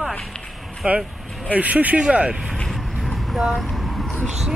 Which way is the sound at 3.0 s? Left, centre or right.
Centre.